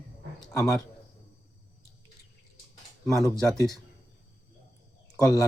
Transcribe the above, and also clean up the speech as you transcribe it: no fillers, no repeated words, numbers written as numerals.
আমার মানব জাতির কল্যাণ।